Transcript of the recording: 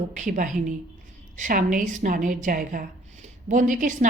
রক্ষী বাহিনী। সামনেই স্নানের জায়গা। বন্দিকে স্নান।